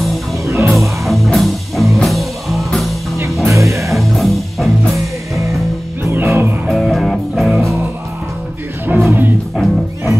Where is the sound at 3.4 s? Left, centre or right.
Right.